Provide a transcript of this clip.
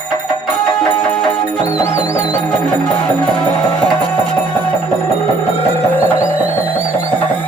(no speech)